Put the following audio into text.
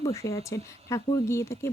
বসে আছেন। ঠাকুর গিয়ে তাকে।